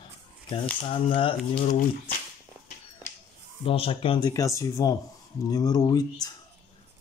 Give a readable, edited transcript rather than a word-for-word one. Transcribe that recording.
كان لسه عندنا numéro 8. Dans chacun des cas suivants, numéro 8.